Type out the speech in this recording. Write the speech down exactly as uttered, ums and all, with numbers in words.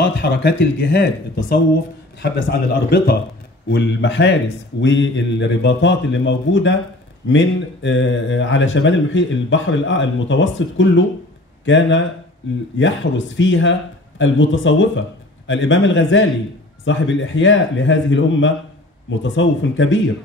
حركات الجهاد. التصوف تحدث عن الأربطة والمحارس والرباطات اللي موجودة من على شمال المحيط البحر المتوسط كله، كان يحرس فيها المتصوفة. الإمام الغزالي صاحب الإحياء لهذه الأمة متصوف كبير.